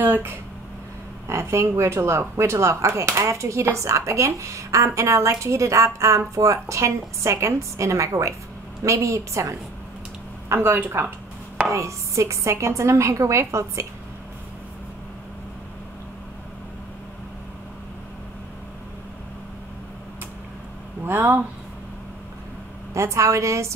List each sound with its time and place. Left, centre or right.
0.0 s a sound: right
1.2 s speech: right
10.5 s speech: right
11.7 s speech: right
21.0 s speech: right
22.9 s speech: right